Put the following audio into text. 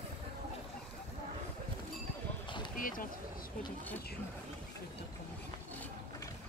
Приедем, сходим к врачу. Что это такое?